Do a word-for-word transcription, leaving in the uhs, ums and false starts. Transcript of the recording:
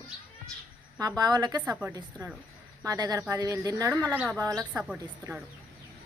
మా బావలకే సపోర్ట్ ఇస్తున్నాడు. మా దగ్గర పదివేలు తిన్నాడు, మళ్ళీ మా బావలకు సపోర్ట్ ఇస్తున్నాడు.